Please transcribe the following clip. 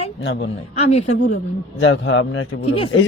না, বোন নাই। আমি একটা বুড়ো বোন। যাক, হ্যাঁ, আপনার একটা বুড়ো। ঠিক আছে। এই।